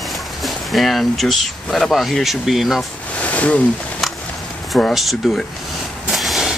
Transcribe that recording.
And just right about here should be enough room for us to do it.